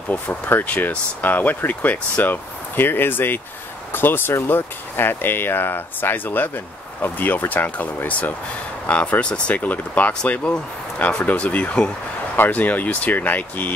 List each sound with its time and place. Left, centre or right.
0.1 s speech: left
12.4 s speech: left